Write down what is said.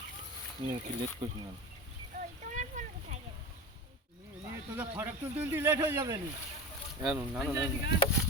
তুই লেট করিস না। তোদের ফটো তুলতে তুলতে লেট হয়ে যাবে না। না না না।